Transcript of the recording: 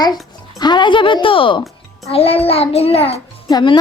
হারাই যাবে তো। আলা যাবে না। যাবে না।